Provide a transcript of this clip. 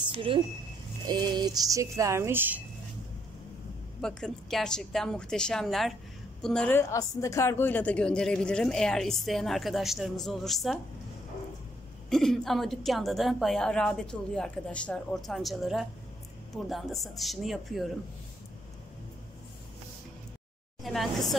Sürü çiçek vermiş. Bakın gerçekten muhteşemler. Bunları aslında kargoyla da gönderebilirim eğer isteyen arkadaşlarımız olursa. Ama dükkanda da bayağı rağbet oluyor arkadaşlar ortancalara. Buradan da satışını yapıyorum. Hemen kısa.